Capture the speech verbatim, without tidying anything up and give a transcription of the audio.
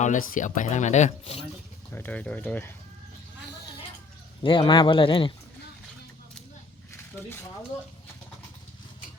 เอาแล้วเสียเอาไปทางนั้นเด้อ โดยโดยโดยโดย เดี๋ยวเอามาเบิดเลยได้อนี่ ตัวนี้ขาวเลย